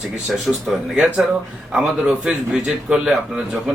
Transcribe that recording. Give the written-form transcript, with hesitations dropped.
চিকিৎসায় সুস্থ হয়ে যান। এছাড়াও আমাদের অফিস ভিজিট করলে আপনারা যখন